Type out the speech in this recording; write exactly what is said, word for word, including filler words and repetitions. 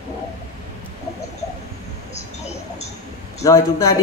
Rồi chúng ta đi.